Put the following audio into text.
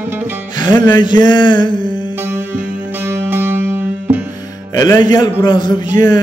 Hele gel, hele gel bırakıp gel.